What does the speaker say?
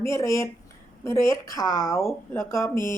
มีเรดขาว แล้วก็มี